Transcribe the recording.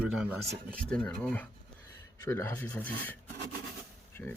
Buradan rahatsız etmek istemiyorum ama şöyle hafif hafif şöyle.